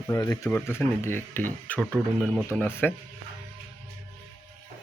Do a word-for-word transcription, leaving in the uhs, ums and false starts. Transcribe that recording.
আপনারা দেখতে পারতেছেন এই যে একটি ছোট রুমের মতন আছে।